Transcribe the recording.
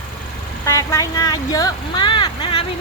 แตกลายงาเยอะมากนะคะพี่